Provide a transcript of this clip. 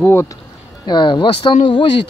Год. В Астану возите?